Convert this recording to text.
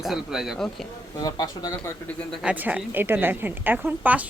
Wholesale price. ওকে। তো এবার 500 টাকার কয়েকটা ডিজাইন দেখাই। আচ্ছা, এটা দেখেন, এখন 500।